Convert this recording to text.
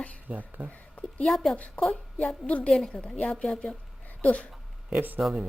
Bir dakika. Yap yap, koy. Yap, dur diyene kadar. Yap yap yap. Dur. Hepsini alayım.